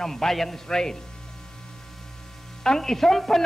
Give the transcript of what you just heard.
Ng bayang Israel. Ang isang